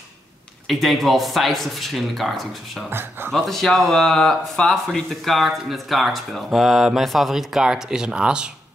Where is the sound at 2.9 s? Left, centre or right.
Right.